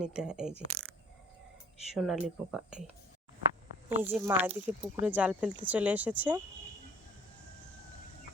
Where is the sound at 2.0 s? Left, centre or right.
Centre.